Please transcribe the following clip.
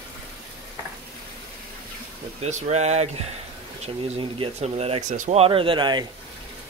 With this rag, which I'm using to get some of that excess water that I